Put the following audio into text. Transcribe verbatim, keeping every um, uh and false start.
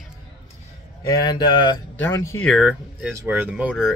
And uh, down here is where the motor